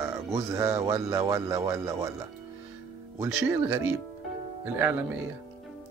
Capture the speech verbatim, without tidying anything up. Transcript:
جوزها ولا ولا ولا ولا. والشيء الغريب الإعلامية.